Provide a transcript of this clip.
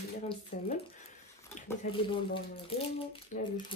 اللي غنستعمل. خديت هاد les bonbons هادو.